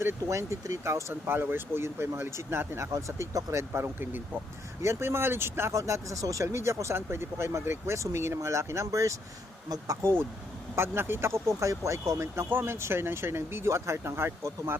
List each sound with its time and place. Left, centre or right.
0.0 s speech: right
10.0 s speech: right